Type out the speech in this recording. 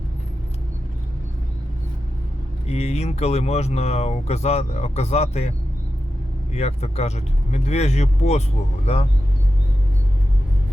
І інколи можна оказати, як то кажуть, медвежью послугу. Да?